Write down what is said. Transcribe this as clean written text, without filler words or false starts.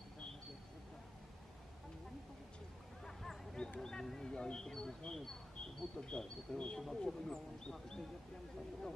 Да, наверх забрать. У него не получилось. Нет, ну, я не знаю, как будто да, это вообще Неловко он как-то, я прям за него.